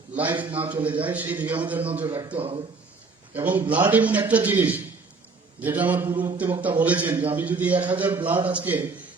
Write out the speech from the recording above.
Life না চলে যায়, সেই দিকে আমাদের নজর রাখতে হবে। এবং ব্লাড এমন একটা জিনিস, যেটা আমার পূর্ববর্তী বক্তা বলেছেন যে আমি যদি 1000 ব্লাড আজকে